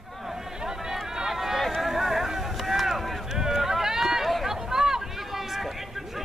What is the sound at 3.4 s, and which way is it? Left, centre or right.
Run, centre.